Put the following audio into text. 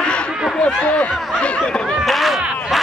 Começou.